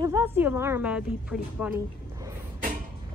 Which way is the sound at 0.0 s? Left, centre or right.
Centre.